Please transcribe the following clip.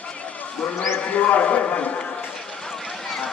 เบิ่งแม่ 400 เลยท่าน